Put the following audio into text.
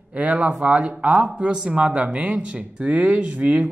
Ela vale aproximadamente 3,